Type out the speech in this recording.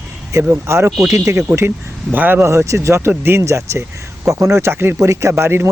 এবং আরও কঠিন থেকে কঠিন ভয়াবহ হচ্ছে যত দিন যাচ্ছে। কখনো চাকরির পরীক্ষা বাড়ির।